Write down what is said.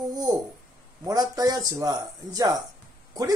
をもらったやつは、じゃあ、これ